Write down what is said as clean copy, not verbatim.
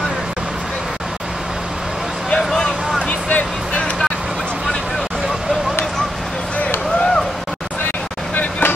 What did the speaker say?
Get money. He said you guys do what you want to do. Say, you better get on.